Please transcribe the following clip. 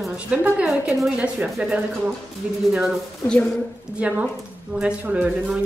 Je sais même pas quel nom il a celui-là. Je l'appellerai comment? Je vais lui donner un nom. Diamant. Diamant. On reste sur le nom.